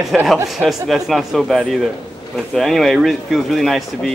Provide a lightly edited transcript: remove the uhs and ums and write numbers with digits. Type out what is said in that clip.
That helps. That's not so bad either. But anyway, it really feels really nice to be.